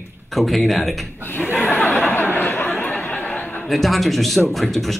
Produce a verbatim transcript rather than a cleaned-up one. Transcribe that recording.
cocaine addict. The doctors are so quick to prescribe.